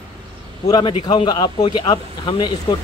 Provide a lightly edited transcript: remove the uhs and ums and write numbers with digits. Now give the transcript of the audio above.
पूरा मैं दिखाऊंगा आपको कि अब हमने इसको।